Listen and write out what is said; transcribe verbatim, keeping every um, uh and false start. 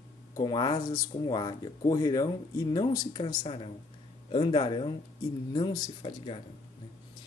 com asas como águia, correrão e não se cansarão, andarão e não se fadigarão, né?